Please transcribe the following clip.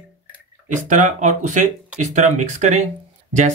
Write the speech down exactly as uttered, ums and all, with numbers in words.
इस तरह, और उसे इस तरह मिक्स करें। जैसे।